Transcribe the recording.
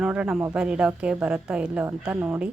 ನೋಡೋಣ ಮೊಬೈಲ್ ಇಡೋಕ್ಕೆ ಬರುತ್ತೋ ಇಲ್ಲೋ ಅಂತ ನೋಡಿ.